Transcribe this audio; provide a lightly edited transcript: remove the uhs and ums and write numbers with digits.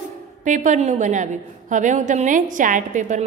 પેપરનું બનાવ્યું. હવે હું તમને ચાર્ટ પેપરમાં.